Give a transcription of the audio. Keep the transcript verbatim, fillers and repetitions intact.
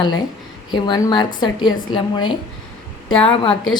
आलं आहे. हे वन मार्कसाठी असल्यामुळे त्या वाक्य.